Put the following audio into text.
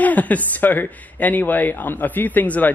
So anyway, a few things that I